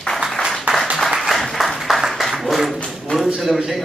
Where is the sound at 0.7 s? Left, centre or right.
Right.